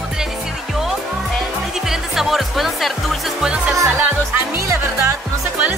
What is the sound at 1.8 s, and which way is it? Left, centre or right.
Music, centre.